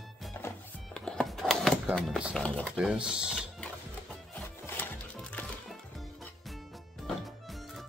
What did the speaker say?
Come inside of this.